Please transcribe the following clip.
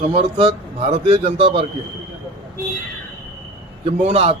समर्थक भारतीय जनता पार्टी आहे. किंबहुना.